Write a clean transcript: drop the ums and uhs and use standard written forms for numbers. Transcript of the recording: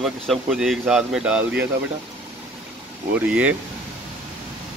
सब कुछ एक साथ में डाल दिया था बेटा। और ये।